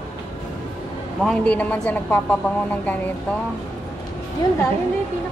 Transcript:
Mukhang hindi naman siya nagpapabango ng ganito. Yun lang, yun na yung.